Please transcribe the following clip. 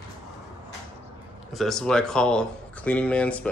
So this is what I call cleaning man special.